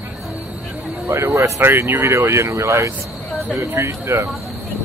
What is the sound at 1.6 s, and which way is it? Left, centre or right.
Speech, right.